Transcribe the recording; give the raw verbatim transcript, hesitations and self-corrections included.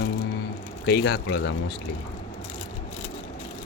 ಕೈಗೆ ಹಾಕೊಳ್ಳೋದ ಮೋಸ್ಟ್ಲಿ.